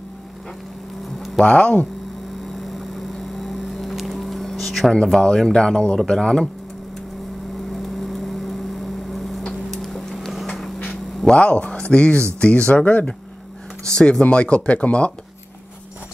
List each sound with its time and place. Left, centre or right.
1.4 s speech: left
2.6 s boat: centre
5.2 s speech: centre
7.7 s vehicle: centre
9.7 s vehicle: centre
11.3 s speech: left
13.8 s speech: centre